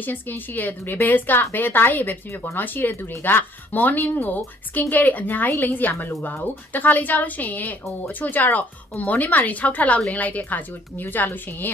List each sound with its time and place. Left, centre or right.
0.0 s a woman's voice: left